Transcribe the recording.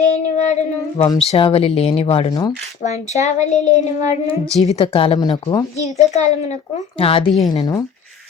లేనివాడును, వంశావళి లేనివాడును, వంశావళి లేనివాడును, జీవిత కాలమునకు జీవితకాలమునకు ఆది అయినను.